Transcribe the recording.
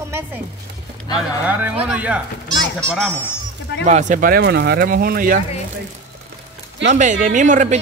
Vaya, agarren uno y ya. Y nos separamos. Va, separémonos, agarremos uno y ya. No, hombre, de mismo repetir.